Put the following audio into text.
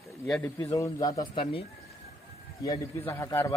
या डीपी जवळून जात असताना या डीपीचा हा कारभार.